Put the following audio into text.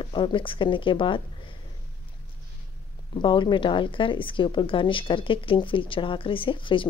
और मिक्स करने के बाद बाउल में डालकर इसके ऊपर गार्निश करके क्लिंग फिल्म चढ़ाकर इसे फ्रिज।